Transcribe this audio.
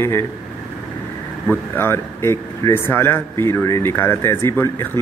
हैं और एक रिसाला भी इन्होंने निकाला, तहज़ीबुल।